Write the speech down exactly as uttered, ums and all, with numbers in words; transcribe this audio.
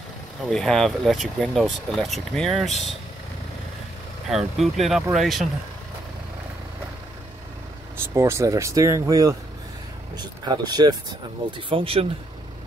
And we have electric windows, electric mirrors, powered boot lid operation, sports leather steering wheel, which is paddle shift and multifunction.